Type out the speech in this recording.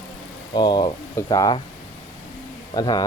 ก็ปรึกษา ปัญหา